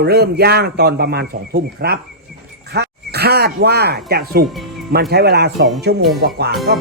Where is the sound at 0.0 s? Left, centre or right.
Right.